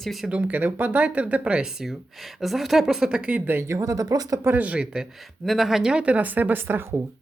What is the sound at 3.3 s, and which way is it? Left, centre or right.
Speech, right.